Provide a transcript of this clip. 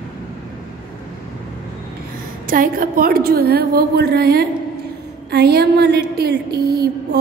चाय का पॉट जो है वो बोल रहा है, I am a little tea.